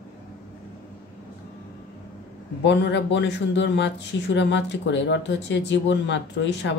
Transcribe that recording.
বনরা বনে সুন্দর, শিশুরা মাতৃ করে। এর অর্থ হচ্ছে জীবন মাত্রই।